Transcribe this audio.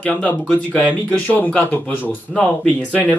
I-am dat bucățica aia mică și au aruncat-o pe jos. No, bine, s-a enervat.